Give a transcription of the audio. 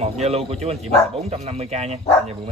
Một giao lưu của chú anh chị mình là 450k nha. Nhà vườn.